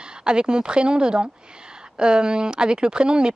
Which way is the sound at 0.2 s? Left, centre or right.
Right.